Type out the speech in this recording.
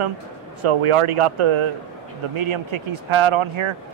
So we already got the medium Kickeez pad on here.